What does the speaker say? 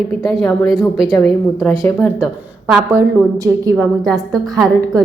पिता, ज्यामुळे झोपेच्या वेळी मूत्राशय भरतं. पापड, लोणचे किंवा मग जास्त खारट.